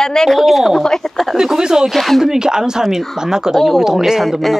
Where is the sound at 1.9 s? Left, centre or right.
Centre.